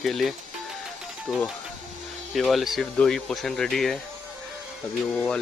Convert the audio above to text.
के लिए। तो ये वाले सिर्फ दो ही पोर्शन रेडी है, अभी वो वाले।